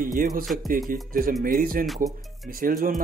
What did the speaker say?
ये हो सकती है कि जैसे मैरी जेन को मिशेल जोन।